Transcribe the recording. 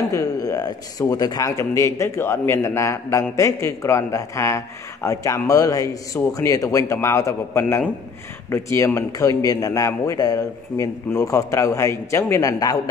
គឺសួរទៅខាងជំនាញទៅ គឺអត់មានអ្នកណាដឹងទេ គឺគ្រាន់តែថាឲ្យចាំមើល ហើយសួរគ្នាទៅវិញទៅមកទៅប៉ុណ្ណឹង ដូចជាមិនឃើញមានអ្នកណាមួយដែលមានទំនួលខុសត្រូវហើយ។ អញ្ចឹងមានអណ្ដៅ។